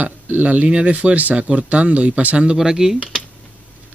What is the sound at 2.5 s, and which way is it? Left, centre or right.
Speech, centre.